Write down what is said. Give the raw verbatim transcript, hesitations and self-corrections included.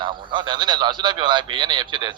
တာပေါ့နော်။ဒဏ်သင့်တယ်ဆိုတာအစုလိုက်ပြုံလိုက်ဘေးအန္တရာယ်ဖြစ်တယ်။